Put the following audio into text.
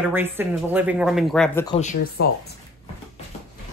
Race into the living room and grab the kosher salt.